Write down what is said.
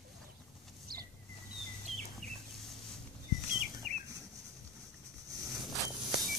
(no speech)